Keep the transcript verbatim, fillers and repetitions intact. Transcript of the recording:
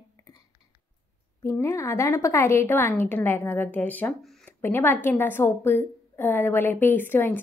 പിന്നെ അതാണ് ഇപ്പോൾ കാര്യമായിട്ട് വാങ്ങിയിട്ടുണ്ടായിരുന്നത് അത്യാവശ്യം. പിന്നെ ബാക്കി എന്താ സോപ്പ്, അതുപോലെ പേസ്റ്റ് വാങ്ങിച്ചിട്ടുണ്ടായിരുന്നു.